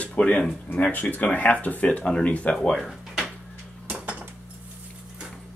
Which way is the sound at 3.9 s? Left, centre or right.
Right.